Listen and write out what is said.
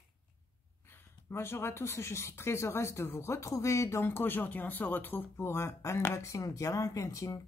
Bonjour à tous, je suis très heureuse de vous retrouver. Donc aujourd'hui, on se retrouve pour un unboxing diamant painting.